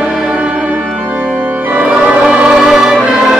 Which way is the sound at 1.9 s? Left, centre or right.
Right.